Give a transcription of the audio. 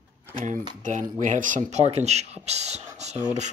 And then we have some ParknShops. So the